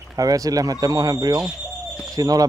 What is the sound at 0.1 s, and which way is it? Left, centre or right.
A man's voice, right.